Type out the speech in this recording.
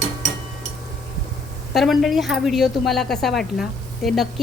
तर मंडळी, हा व्हिडिओ तुम्हाला कसा वाटला ते नक्की.